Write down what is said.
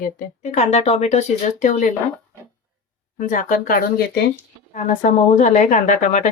घेते. ते कांदा टोमॅटो शिजत ठेवलेला, झाकण काढून घेते. छान असा मऊ झालाय कांदा टमाटा.